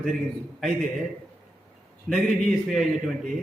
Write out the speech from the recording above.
జరిగింది. అయితే నగిరి డిఎస్పీ అయినటువంటి